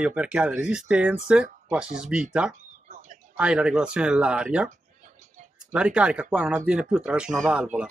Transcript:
Perché ha le resistenze, qua si svita, hai la regolazione dell'aria, la ricarica qua non avviene più attraverso una valvola.